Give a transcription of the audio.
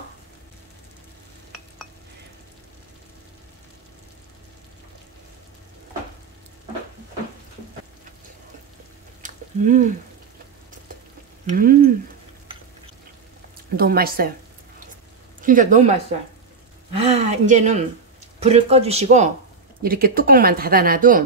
너무 맛있어요. 진짜 너무 맛있어요. 아, 이제는 불을 꺼주시고 이렇게 뚜껑만 닫아놔도.